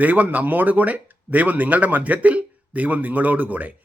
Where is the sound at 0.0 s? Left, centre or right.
Right.